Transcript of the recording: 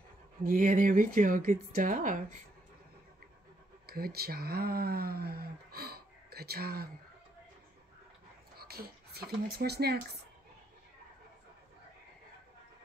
Yeah, there we go. Good stuff. Good job. Good job. Okay, see if he wants more snacks.